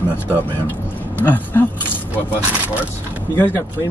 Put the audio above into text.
Messed up, man. What, busting farts? You guys got plane